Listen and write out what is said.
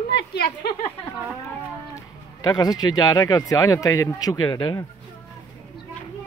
Rab ko xwb tsis cas, rab ko txiav ob nyuag tes tsuj kiag lawm.